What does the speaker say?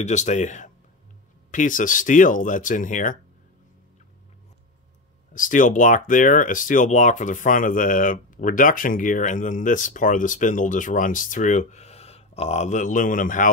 Just a piece of steel that's in here. A steel block there, a steel block for the front of the reduction gear, and then this part of the spindle just runs through the aluminum housing.